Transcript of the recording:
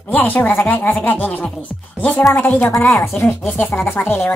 Я решил разыграть денежный приз. Если вам это видео понравилось, и вы, естественно, досмотрели его.